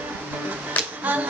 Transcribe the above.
I